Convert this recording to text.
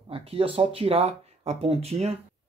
Aqui é só tirar a pontinha.